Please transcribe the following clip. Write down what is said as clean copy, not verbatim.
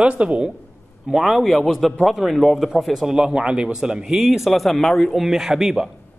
First of all, Muawiyah was the brother-in-law of the Prophet ﷺ. He married Umm Habiba.